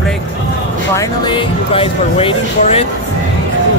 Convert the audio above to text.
Finally, you guys were waiting for it.